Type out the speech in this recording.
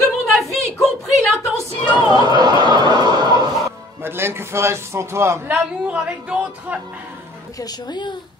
De mon avis, compris l'intention. Madeleine, que ferais-je sans toi? L'amour avec d'autres. Ne cache rien.